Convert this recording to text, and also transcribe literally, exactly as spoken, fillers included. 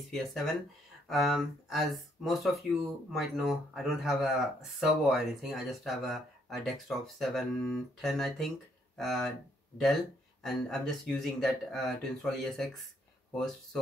vSphere seven. Um, as most of you might know, I don't have a server or anything. I just have a, a desktop seven ten, I think, uh, Dell, and I'm just using that uh, to install E S X host. So